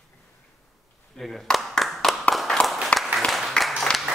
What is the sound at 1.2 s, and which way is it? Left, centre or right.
Clapping, centre.